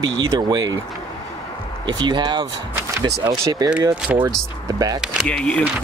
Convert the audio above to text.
Be either way. If you have this L-shaped area towards the back. Yeah, it would